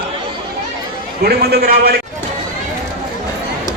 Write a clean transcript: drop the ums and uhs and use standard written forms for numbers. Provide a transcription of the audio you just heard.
గుడి ముందుకు రావాలి.